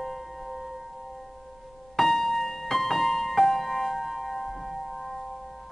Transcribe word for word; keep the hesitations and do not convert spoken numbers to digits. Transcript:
(no speech)